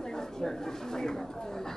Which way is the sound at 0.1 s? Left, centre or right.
Centre.